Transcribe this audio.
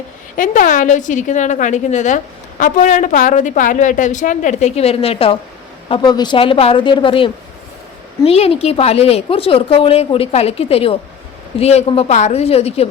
എന്താ ആലോചിച്ചിരിക്കുന്നതാണ് കാണിക്കുന്നത്. അപ്പോഴാണ് പാർവതി പാലുമായിട്ട് വിശാലിന്റെ അടുത്തേക്ക് വരുന്നത് കേട്ടോ. അപ്പോൾ വിശാൽ പാർവതിയോട് പറയും, നീ എനിക്ക് ഈ പാലിലെ കുറച്ച് ഉറക്കഗുളിക കൂടി കലക്കി തരുമോ? ഇത് കേൾക്കുമ്പോൾ പാർവതി ചോദിക്കും,